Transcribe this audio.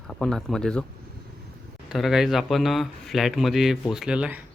आपण आतमध्ये जाऊ. तर गाईज, आपण फ्लॅटमध्ये पोचलेलो आहे.